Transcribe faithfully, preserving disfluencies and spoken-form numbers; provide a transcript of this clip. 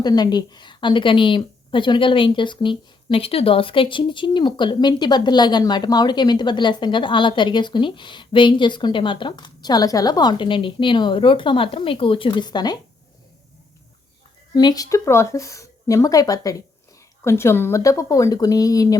ఉంటుందండి. అందుకని పచ్చిమిరపకాయలు వేయించేసుకుని నెక్స్ట్ దోసకాయ చిన్ని చిన్ని ముక్కలు మెంతి బద్దలాగా అనమాట, మామిడికాయ మెంతి బద్దలు వేస్తాం కదా, అలా తరిగేసుకుని వేయించేసుకుంటే మాత్రం చాలా చాలా బాగుంటుందండి. నేను రోట్లో మాత్రం మీకు చూపిస్తానే. నెక్స్ట్ ప్రాసెస్ నిమ్మకాయ పచ్చడి. కొంచెం ముద్దపప్పు వండుకుని ఈ.